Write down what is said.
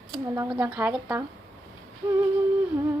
난 그냥 가야겠다.